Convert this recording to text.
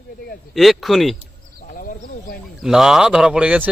এক্ষুনি না ধরা পড়ে গেছে।